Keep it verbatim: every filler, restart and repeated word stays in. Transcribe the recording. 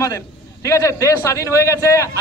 আমাদের, ঠিক আছে, দেশ স্বাধীন হয়ে গেছে।